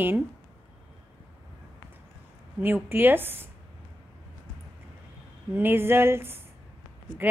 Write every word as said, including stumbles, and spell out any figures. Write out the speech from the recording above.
Nucleus, Nissl's.